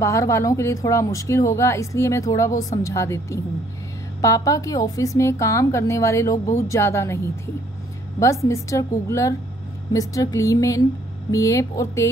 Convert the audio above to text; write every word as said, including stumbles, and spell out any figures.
बाहर वालों के लिए थोड़ा मुश्किल होगा, इसलिए मैं थोड़ा बहुत समझा देती हूँ। पापा के ऑफिस में काम करने वाले लोग बहुत ज़्यादा नहीं थे, बस मिस्टर कुगलर, मिस्टर क्लीमेन, मिएप और।